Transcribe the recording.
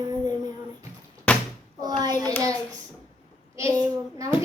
ദൈവമേ. ഓ, ദൈവം. നമുക്ക്.